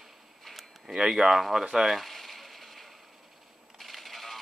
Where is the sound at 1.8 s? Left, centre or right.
Centre.